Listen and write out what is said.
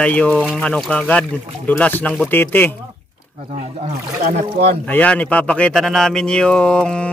Yung ano kagad, dulas ng butiti. Ayan, ipapakita na namin yung